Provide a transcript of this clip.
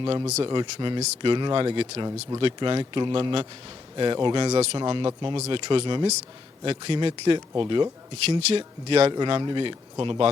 Durumlarımızı ölçmemiz, görünür hale getirmemiz, buradaki güvenlik durumlarını organizasyona anlatmamız ve çözmemiz kıymetli oluyor. İkinci diğer önemli bir konu.